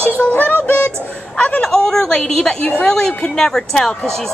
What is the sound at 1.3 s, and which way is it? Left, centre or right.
Speech, left.